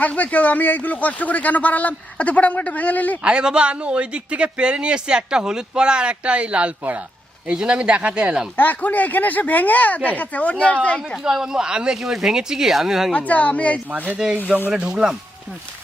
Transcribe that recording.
থাকবে কেউ? আমি এইগুলো কষ্ট করে কেন পারালাম? এত পটাম করে ভেঙে নিলি। আরে বাবা, আমি ওই দিক থেকে পেরে নিয়ে এসেছি, একটা হলুদ পড়া আর একটা এই লাল পড়া, এই জন্য আমি দেখাতে এলাম। এখন এখানে এসে ভেঙে দেখাচ্ছে, ও নিয়ে এসে না, আমি এইটা। আমি কি ভেঙেছি কি? আমি ভাঙিনি। আচ্ছা, আমি এই মাঝে এই জঙ্গলে ঢুকলাম।